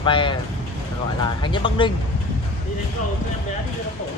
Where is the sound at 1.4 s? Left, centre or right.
Centre.